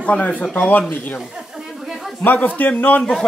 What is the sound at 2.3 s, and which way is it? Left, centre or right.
Speech, left.